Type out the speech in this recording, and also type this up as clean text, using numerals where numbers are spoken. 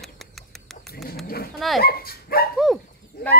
Con ơi. Đang.